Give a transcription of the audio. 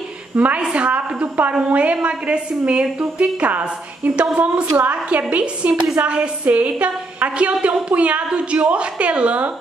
Mais rápido para um emagrecimento eficaz. Então vamos lá, que é bem simples a receita. Aqui eu tenho um punhado de hortelã.